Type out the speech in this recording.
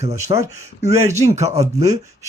Arkadaşlar, Üvercinka adlı